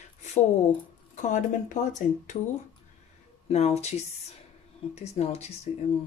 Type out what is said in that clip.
4 cardamom pods and 2 naeltjies. What is naeltjies?